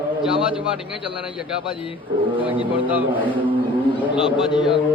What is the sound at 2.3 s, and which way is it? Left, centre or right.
Speech, centre.